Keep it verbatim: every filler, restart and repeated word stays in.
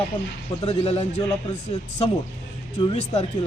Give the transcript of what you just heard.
आपण पत्र दिलेलं आहे आणि जिल्हा परिषद समोर चोवीस तारखेला.